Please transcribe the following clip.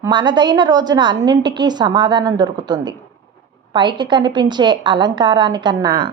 మనదైన రోజున అన్నింటికీ సమాధానం దొరుకుతుంది. పైకి కనిపించే అలంకారానికన్నా.